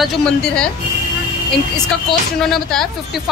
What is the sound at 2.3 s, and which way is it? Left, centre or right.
Speech, centre.